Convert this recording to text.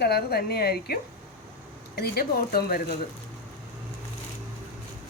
Colour തന്നെയായിരിക്കും ഇതിന്റെ bottom വരുന്നത്.